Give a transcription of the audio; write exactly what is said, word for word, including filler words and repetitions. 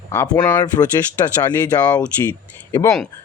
আপনার প্রচেষ্টা চালিয়ে যাওয়া উচিত এবং।